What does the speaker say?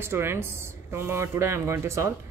Students, today I am going to solve.